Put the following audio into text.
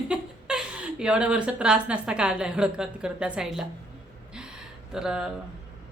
एवढं वर्ष त्रास नसता काढला एवढं का तिकडं त्या साईडला. तर.